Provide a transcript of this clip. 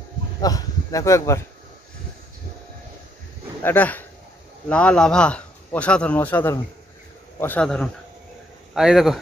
দেখো একবার, একটা লাল আভা, অসাধারণ অসাধারণ অসাধারণ। আর এই দেখো।